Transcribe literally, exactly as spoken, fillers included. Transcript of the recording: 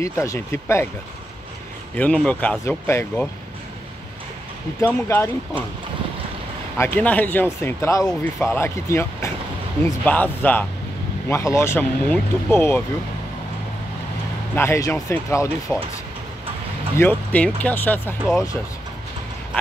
A gente pega. Eu, no meu caso, eu pego, ó. E estamos garimpando. Aqui na região central, eu ouvi falar que tinha uns bazar, uma loja muito boa, viu? Na região central de Foz. E eu tenho que achar essas lojas.